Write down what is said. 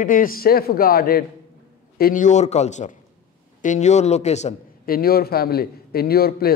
It is safeguarded in your culture, in your location, in your family, in your place.